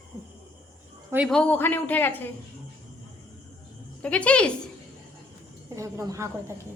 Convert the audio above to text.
ওই ভৌ ওখানে উঠে গেছে, দেখেছিস? একদম হাঁ করে তাকিয়ে।